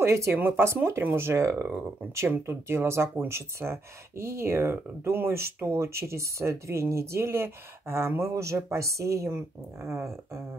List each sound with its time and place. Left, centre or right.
0.0 s speech: right
2.2 s speech: right